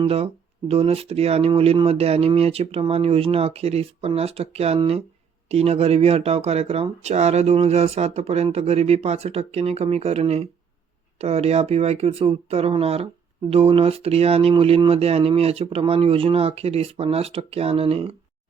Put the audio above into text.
2. स्त्रिया आणि मुलींमध्ये ॲनिमियाचे प्रमाण योजना अखेरीस 50% आणणे. 3. गरिबी हटाव कार्यक्रम. 4. 2007पर्यंत गरिबी 5 टक्केने कमी करणे. तर या PYQचं उत्तर होणार 2. स्त्रिया आणि मुलींमध्ये ॲनिमियाचे प्रमाण योजना अखेरीस 50% आणणे.